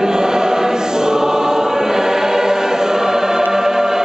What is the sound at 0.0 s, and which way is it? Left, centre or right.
Choir, centre.